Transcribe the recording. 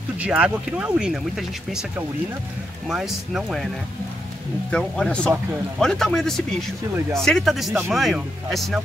De água que não é urina. Muita gente pensa que é urina, mas não é, né? Então, olha Muito só, bacana. Olha o tamanho desse bicho. Que legal. Se ele tá desse tamanho, Bicho lindo, cara. É sinal.